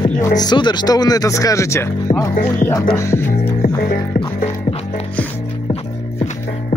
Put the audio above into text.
Сударь, что вы на это скажете? Охуенно.